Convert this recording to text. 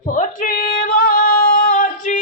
போற்றி போற்றி.